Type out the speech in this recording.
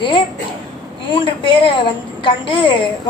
மூன்று பேரை வந்து கண்டு.